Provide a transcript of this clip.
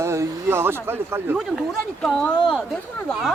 이 아가씨 깔려 깔려. 이거 좀 놓으라니까. 내 손을 놔.